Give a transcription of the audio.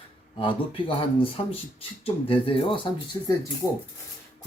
높이가 한 37좀 되세요. 37cm고.